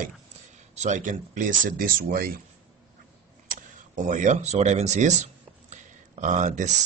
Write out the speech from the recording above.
So I can place it this y over here. So what happens is this.